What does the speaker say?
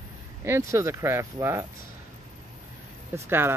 Into the craft lot. It's got